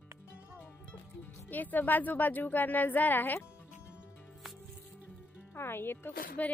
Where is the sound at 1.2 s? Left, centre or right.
Left.